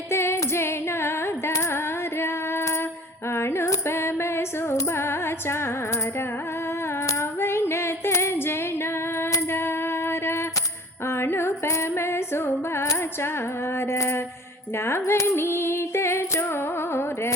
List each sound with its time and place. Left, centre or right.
0.1 s female singing: left
7.1 s female singing: left
9.5 s music: left
11.0 s female singing: left
13.7 s a sound: left
14.8 s music: left